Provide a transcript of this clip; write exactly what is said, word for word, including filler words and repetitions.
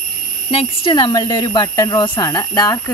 Next നമ്മളുടെ ഒരു button rose ആണ്. ഡാർക്ക്.